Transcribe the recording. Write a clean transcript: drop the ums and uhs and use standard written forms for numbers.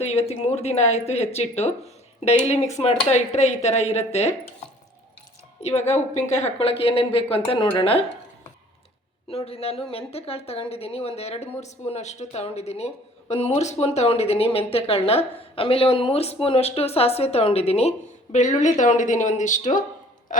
ಇವತ್ತಿಗೆ 3 ದಿನ ಆಯಿತು ಹೆಚ್ಚಿಟ್ಟು. ಡೈಲಿ ಮಿಕ್ಸ್ ಮಾಡ್ತಾ ಇಟ್ಟರೆ ಈ ಥರ ಇರುತ್ತೆ. ಇವಾಗ ಉಪ್ಪಿನಕಾಯಿ ಹಾಕ್ಕೊಳ್ಳೋಕೆ ಏನೇನು ಬೇಕು ಅಂತ ನೋಡೋಣ. ನೋಡಿರಿ, ನಾನು ಮೆಂತೆಕಾಳು ತಗೊಂಡಿದ್ದೀನಿ. ಒಂದು 2-3 ಸ್ಪೂನಷ್ಟು ತೊಗೊಂಡಿದ್ದೀನಿ. ಒಂದು 3 ಸ್ಪೂನ್ ತೊಗೊಂಡಿದ್ದೀನಿ ಮೆಂತೆಕಾಳನ್ನ. ಆಮೇಲೆ ಒಂದು 3 ಸ್ಪೂನಷ್ಟು ಸಾಸಿವೆ ತೊಗೊಂಡಿದ್ದೀನಿ. ಬೆಳ್ಳುಳ್ಳಿ ತೊಗೊಂಡಿದ್ದೀನಿ ಒಂದಿಷ್ಟು.